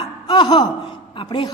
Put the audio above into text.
અહ. આપણે.